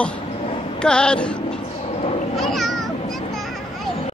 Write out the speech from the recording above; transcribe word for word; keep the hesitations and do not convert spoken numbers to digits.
Go ahead. Hello, goodbye.